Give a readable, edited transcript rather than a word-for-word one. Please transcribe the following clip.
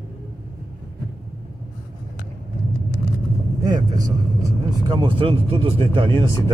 É, pessoal, vamos ficar mostrando todos os detalhinhos da cidade.